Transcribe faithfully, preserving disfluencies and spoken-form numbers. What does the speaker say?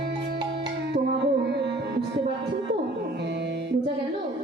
তোমাগো বুঝতে পারছেন তো? বোঝা গেল?